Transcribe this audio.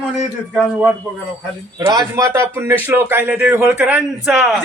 येतात का? आम्ही वाट बघायला खाली. राजमाता पुण्यश्लोक अहिल्यादेवी होळकरांचा.